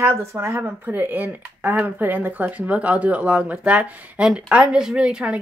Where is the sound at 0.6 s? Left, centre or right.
Right.